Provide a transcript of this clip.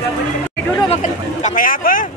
Duduk makan. Tak payah apa?